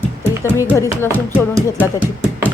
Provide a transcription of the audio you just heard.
तर इथं मी घरीच लसूण सोलून घेतला त्याची.